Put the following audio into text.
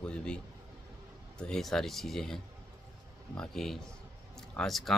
कुछ भी। तो यही सारी चीज़ें हैं। बाकी आज काम।